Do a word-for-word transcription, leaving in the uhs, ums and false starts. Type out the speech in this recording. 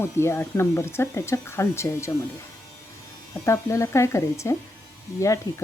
मोती आहे आठ नंबरचा, त्याच्या खालच्या याच्यामध्ये. आता आपल्याला काय करायचं आहे, या ठिकाणी.